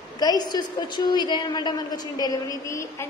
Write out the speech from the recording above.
Guys చూసుకోవచ్చు, ఇదే అనమాట మనకు వచ్చిన డెలివరీది. అండ్.